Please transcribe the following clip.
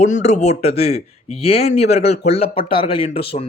கொன்று போட்டது. ஏன் இவர்கள் கொல்லப்பட்டார்கள் என்று சொன்னால்,